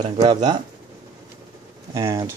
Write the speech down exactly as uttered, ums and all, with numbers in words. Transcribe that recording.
And grab that and